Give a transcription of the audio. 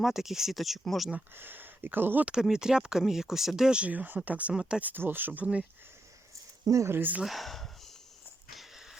Таких сіточок, можна і колготками, і тряпками, якось одежею, отак замотати ствол, щоб вони не гризли.